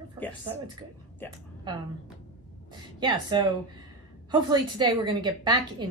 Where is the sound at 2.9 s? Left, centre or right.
Centre.